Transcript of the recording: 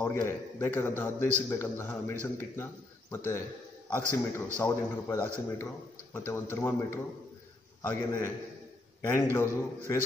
ಅವ್ರಿಗೆ ಬೇಕಾದಂತಹ 15 ಸಿಗಬೇಕಂತಹ ಮೆಡಿಸನ್ ಕಿಟ್ನ ಮತ್ತು ಆಕ್ಸಿಮೀಟ್ರು, 1800 ರೂಪಾಯಿದ ಆಕ್ಸಿಮೀಟ್ರು ಮತ್ತು ಒಂದು ಥರ್ಮಾಮೀಟ್ರು, ಹಾಗೆಯೇ hand gloves, face.